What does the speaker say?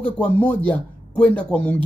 Kwa mmoja kwenda kwa mwingine.